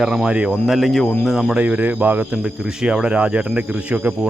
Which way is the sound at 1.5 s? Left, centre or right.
Centre.